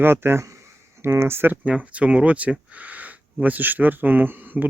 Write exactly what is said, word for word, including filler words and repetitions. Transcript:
дев'яте серпня в цьому році, двадцять четвертому, буду.